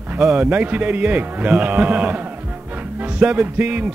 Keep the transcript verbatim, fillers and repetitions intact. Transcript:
Uh, nineteen eighty-eight. No. seventeen.